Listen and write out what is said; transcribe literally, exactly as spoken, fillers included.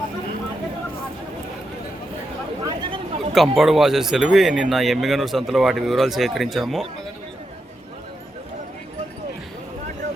కంపాడు వాసెస్సులు నిన్న ఎమ్మిగనూరు సంతలో వాటి వివరాలు సేకరించాము.